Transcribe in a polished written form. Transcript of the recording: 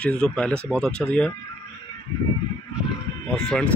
चीज़ जो पहले से बहुत अच्छा दिया है। और फ्रंट।